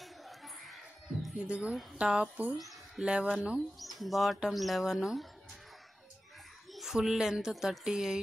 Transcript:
ఇదిగో top 11, bottom 11, full length 38.